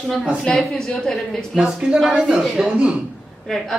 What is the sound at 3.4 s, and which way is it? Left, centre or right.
Speech, centre.